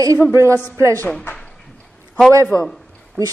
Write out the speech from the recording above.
Even bring us pleasure. However, we